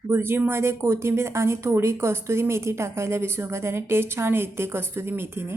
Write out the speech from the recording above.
भुर्जीमध्ये कोथिंबीर आणि थोडी कस्तुरी मेथी टाकायला विसरू नका, त्याने टेस्ट छान येते कस्तुरी मेथीने.